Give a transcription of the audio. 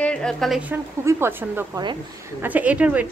Collection খুবই পছন্দ করেন। আচ্ছা, এটার ওয়েট।